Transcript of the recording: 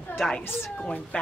Dice going back.